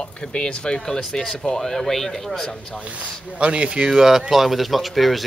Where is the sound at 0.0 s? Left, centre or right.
Left.